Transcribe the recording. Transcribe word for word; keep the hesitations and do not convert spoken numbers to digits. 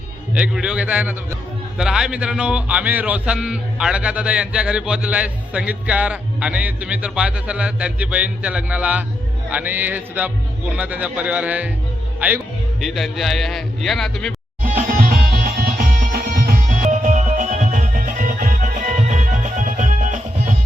एक व्हिडिओ घेत आहे ना तुमचा. तर हाय मित्रांनो, आम्ही रोशन आडका दादा यांच्या घरी पोहोचलेलो आहे, संगीतकार. आणि तुम्ही तर पाहत असाल त्यांची बहीणच्या लग्नाला आणि हे सुद्धा पूर्ण त्यांचा परिवार आहे. आई, ही त्यांची आई आहे. या ना तुम्ही.